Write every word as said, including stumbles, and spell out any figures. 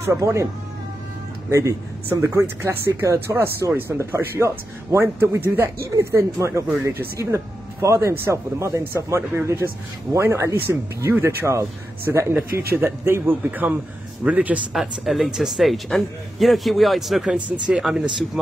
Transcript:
Rabbonim. Maybe some of the great classic uh, Torah stories from the Parshiot. Why don't we do that? Even if they might not be religious, even the father himself or the mother himself might not be religious, why not at least imbue the child so that in the future that they will become religious at a later stage? And you know, here we are, it's no coincidence here, I'm in the supermarket.